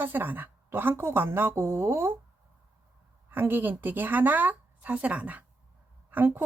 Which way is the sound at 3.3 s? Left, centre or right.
Right.